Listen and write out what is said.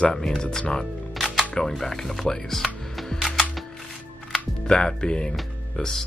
That means it's not going back into place. That being this